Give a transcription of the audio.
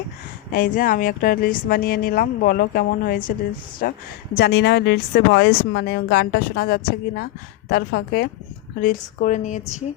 এই যে আমি একটা রিলস বানিয়ে নিলাম, বলো কেমন হয়েছে রিলসটা? জানি না রিলসে ভয়েস মানে গানটা শোনা যাচ্ছে কি না, তার ফাঁকে রিলস করে নিয়েছি।